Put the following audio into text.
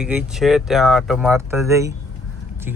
ગઈ છે, ત્યાં આટો મારતા જઈ.